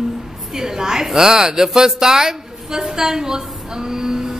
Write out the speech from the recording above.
Still alive. Ah, the first time? The first time was.